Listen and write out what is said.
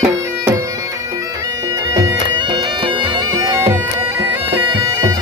(no speech)